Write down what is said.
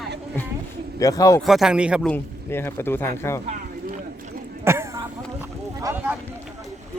เดี๋ยวเข้าทางนี้ครับลุงนี่ครับประตูทางเข้า